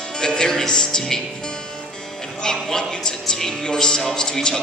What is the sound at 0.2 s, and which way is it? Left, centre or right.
Speech, centre.